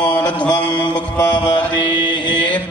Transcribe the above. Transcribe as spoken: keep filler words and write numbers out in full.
ऊर्ध्वं पुष्पवतीः।